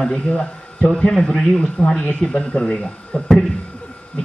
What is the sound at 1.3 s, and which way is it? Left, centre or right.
Speech, centre.